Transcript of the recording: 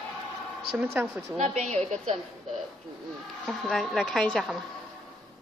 什么政府组屋？那边有一个政府的组屋。来看一下好吗？